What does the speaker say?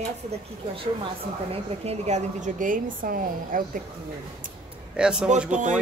Essa daqui que eu achei o máximo também, pra quem é ligado em videogame, são os botões.